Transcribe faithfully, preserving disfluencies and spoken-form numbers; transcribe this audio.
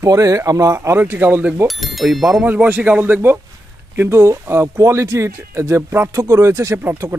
পরে আমরা আরও একটি গাড়ল দেখব, ওই বারো মাস বয়সী গাড়ল দেখব, কিন্তু কোয়ালিটির যে পার্থক্য রয়েছে সে পার্থক্য।